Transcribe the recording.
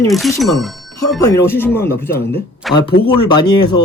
님이 70만원. 하룻밤 일하고 70만원 나쁘지 않은데? 아, 보고를 많이 해서.